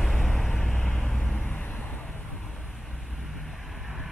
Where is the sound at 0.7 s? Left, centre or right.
Centre.